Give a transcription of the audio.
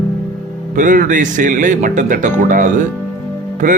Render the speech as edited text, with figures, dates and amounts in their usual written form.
பிறருடைய செயல்களை மட்டம் தட்டக்கூடாது. பிறர்.